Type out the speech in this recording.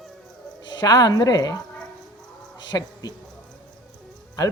ಶ ಅಂದರೆ ಶಕ್ತಿ.